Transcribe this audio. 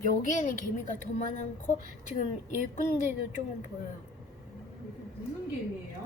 여기에는 개미가 더 많고 지금 일꾼들도 조금 보여요. 무슨 개미예요?